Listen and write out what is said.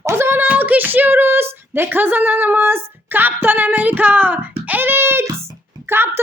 O zaman alkışlıyoruz ve kazananımız Kaptan Amerika. Evet. Kaptan.